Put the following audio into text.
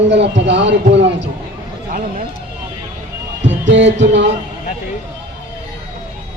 116 బోనాలతో పెద్ద ఎత్తున.